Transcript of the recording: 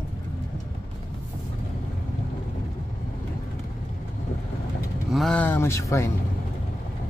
Mamă, ce fain!